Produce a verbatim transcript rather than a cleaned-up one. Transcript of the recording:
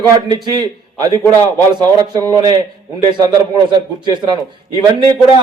గార్డునిచ్చి అది కూడా వాళ్ళ సంరక్షణలోనే ఉండే సందర్భం కూడా ఒకసారి గుర్తు చేస్తున్నాను. ఇవన్నీ కూడా.